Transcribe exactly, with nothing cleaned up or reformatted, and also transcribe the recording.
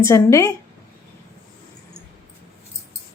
అండి.